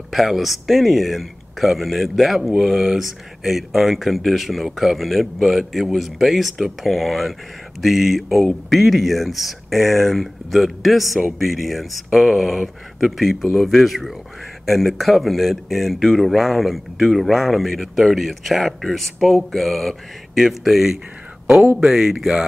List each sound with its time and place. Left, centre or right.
0.1 s a man's voice: centre
20.3 s speech: centre